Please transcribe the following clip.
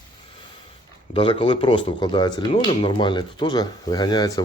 Даже коли просто вкладається лінолеум нормальний, то теж виганяється.